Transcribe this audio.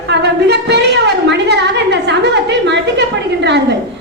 அவர் மிகப்பெரிய ஒரு மனிதராக இந்த சமூகத்தில் மதிக்கப்படுகின்றார்கள்.